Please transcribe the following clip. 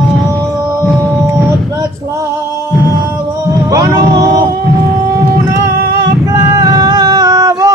Otro esclavo. Con uno clavo.